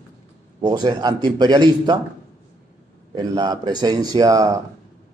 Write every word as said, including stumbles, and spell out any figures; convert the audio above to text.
Voces antiimperialistas, en la presencia.